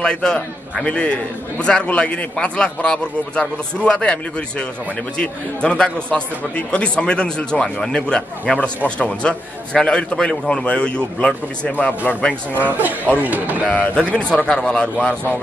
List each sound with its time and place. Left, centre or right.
0.0 s a man's voice: centre
12.5 s speech: right
13.9 s a man's voice: centre